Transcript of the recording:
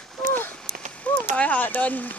ไปค่ะเดิน